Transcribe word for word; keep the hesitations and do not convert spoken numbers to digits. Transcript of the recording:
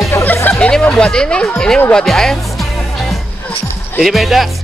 Ini membuat ini, ini membuat di air. Jadi beda.